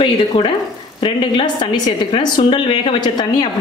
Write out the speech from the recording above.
இப்போ இது கூட 2 கிளாஸ் தண்ணி சேர்த்துக்கிறேன். சுண்டல் வேக வச்ச தண்ணி அப்படி.